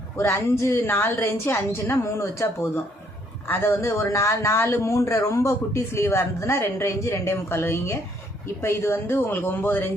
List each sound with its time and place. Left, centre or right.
0.2 s speech: left